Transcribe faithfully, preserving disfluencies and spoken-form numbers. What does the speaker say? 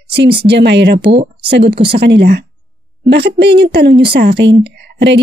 Si Miss Jamaira po, sagot ko sa kanila. Bakit ba yan yung tanong niyo sa akin? Ready.